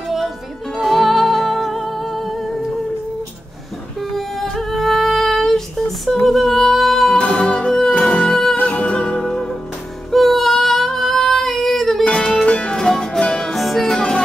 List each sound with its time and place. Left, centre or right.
0.7 s music: centre
4.4 s music: centre
6.2 s a sound: centre
7.2 s music: left
8.3 s music: centre
8.6 s music: left
10.1 s female singing: centre
12.0 s music: left
12.7 s music: centre
13.5 s music: centre
13.8 s music: centre